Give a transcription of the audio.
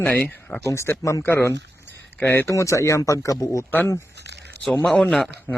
Akong stepmom karon kay tungod sa iyang pagkabuutan. So mao na nga.